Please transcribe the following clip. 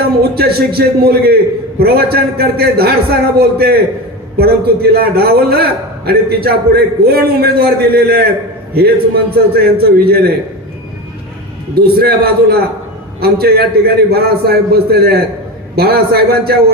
उच्च शिक्षित मुलगी, प्रवचन करते, धाडसानं बोलते, परंतु तिला डावललं आणि तिच्या पुढे कोण उमेदवार दिलेले आहेत हेच मंचरचं यांचं विजन आहे. दुसऱ्या बाजूला आमच्या या ठिकाणी बाळासाहेब बसलेले आहेत. बाळासाहेबांच्या.